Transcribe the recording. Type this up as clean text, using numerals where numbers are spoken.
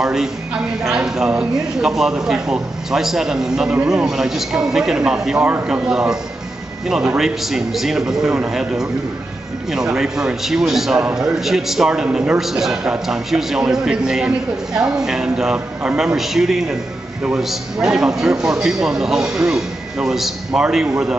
Marty and a couple other people. So I sat in another room and I just kept thinking about the arc of the, you know, the rape scene, Zena Bethune. I had to, you know, rape her, and she had starred in The Nurses at that time. She was the only big name. And I remember shooting, and there was only about 3 or 4 people in the whole crew. There was Marty, where the